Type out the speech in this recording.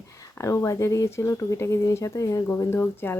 আর ও বাজারে গিয়েছিলো টুকিটাকি জিনিস হাতে, এখানে গোবিন্দভোগ চাল।